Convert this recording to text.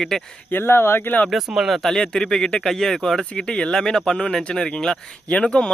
எல்லா வாழ்க்கையிலும் அப்படியே சும்மா நான் தலையை திருப்பிக்கிட்டு கையை உடச்சிக்கிட்டு எல்லாமே நான் பண்ணுவேன்னு நினச்சின்னு இருக்கீங்களா? எனக்கும்.